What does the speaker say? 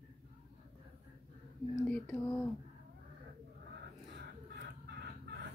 Dito.